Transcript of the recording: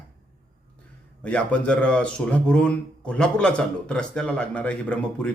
म्हणजे आपण जर सोलापूरहून कोल्हापूरला चाललो तर रस्त्याला लागणारा ही ब्रह्मपुरी.